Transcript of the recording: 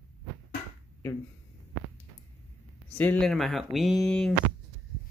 See you later, my hot wings.